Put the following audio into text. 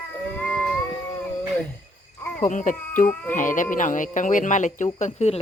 ผมกะจุกให้ได้พี่น้องเอ้ย กลางเว็นมาแล้วจุก กลางคืน